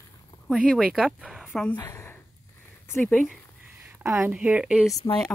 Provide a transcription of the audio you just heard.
When he wake up from sleeping. And here is my